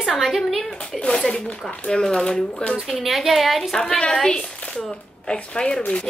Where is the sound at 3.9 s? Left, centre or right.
Left.